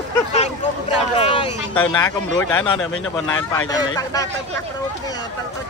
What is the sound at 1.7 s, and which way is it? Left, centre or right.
A man's voice, centre.